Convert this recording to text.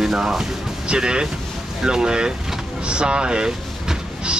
啦吼，一个、两个、三个。